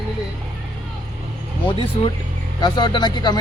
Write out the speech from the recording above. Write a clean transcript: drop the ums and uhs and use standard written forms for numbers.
मोदी सूट कसं वाटतं नक्की कमेंट.